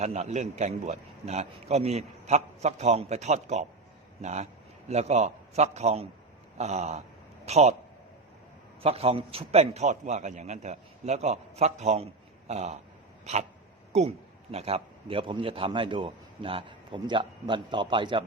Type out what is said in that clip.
ถนัดเรื่องแกงบวชนะก็มีฟักทองไปทอดกรอบนะแล้วก็ฟักทอง ทอด ฟักทองชุบแป้งทอดว่ากันอย่างนั้นเถอะแล้วก็ฟักทอง ผัดกุ้งนะครับเดี๋ยวผมจะทำให้ดูนะผมจะบันต่อไปจะ